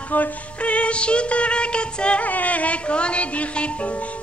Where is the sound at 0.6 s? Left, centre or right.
Left.